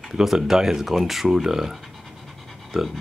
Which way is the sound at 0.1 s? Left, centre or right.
Centre.